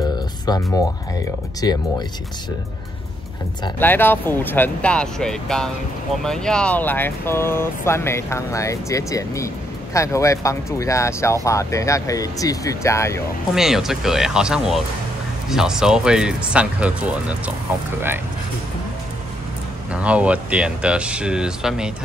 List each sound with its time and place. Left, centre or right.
0.5 s speech: centre
3.6 s speech: centre
13.6 s speech: centre
19.9 s speech: centre